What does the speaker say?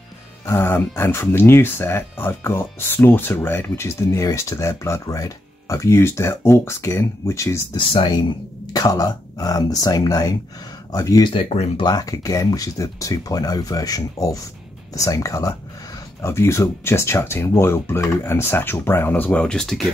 And from the new set, I've got Slaughter Red, which is the nearest to their Blood Red. I've used their Orcskin, which is the same colour, the same name. I've used their Grim Black again, which is the 2.0 version of the same colour. I've used just chucked in Royal Blue and Satchel Brown as well, just to give